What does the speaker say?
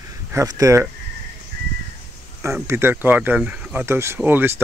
Have their bitter gourd and others, all this.